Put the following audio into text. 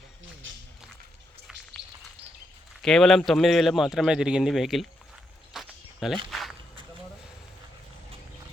కేవలం 9,000 మాత్రమే తిరిగింది వెహికల్. అలే.